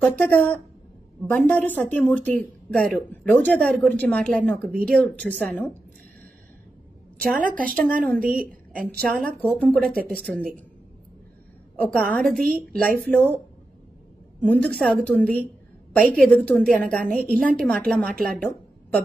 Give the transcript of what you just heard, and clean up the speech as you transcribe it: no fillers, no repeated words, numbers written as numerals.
కొత్తగా బండారు సత్యమూర్తి గారు రోజా గారి గురించి మాట్లాడిన ఒక వీడియో చూశాను. చాలా కష్టంగానే ఉంది అండ్ చాలా కోపం కూడా తెప్పిస్తుంది. ఒక ఆడది లైఫ్లో ముందుకు సాగుతుంది, పైకి ఎదుగుతుంది అనగానే ఇలాంటి మాటలా మాట్లాడడం.